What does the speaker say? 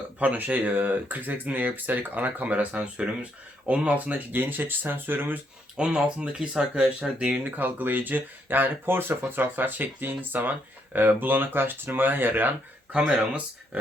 Pardon, 48 megapiksellik ana kamera sensörümüz. Onun altındaki geniş açı sensörümüz. Onun altındaki ise arkadaşlar derinlik algılayıcı. Yani portre fotoğraflar çektiğiniz zaman bulanıklaştırmaya yarayan kameramız.